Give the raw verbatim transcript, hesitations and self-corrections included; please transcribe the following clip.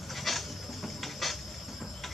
(no speech)